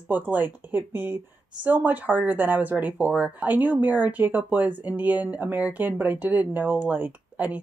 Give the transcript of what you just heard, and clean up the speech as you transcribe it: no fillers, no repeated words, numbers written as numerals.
Book like hit me so much harder than I was ready for. I knew Mira Jacob was Indian American, but I didn't know like anything.